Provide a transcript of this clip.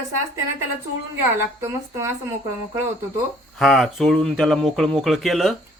असं असते ना, त्याला चोळून घ्यावं लागतं मस्त, असं मोकळं मोकळं होतो तो. हा, चोळून त्याला मोकळं मोकळं केलं.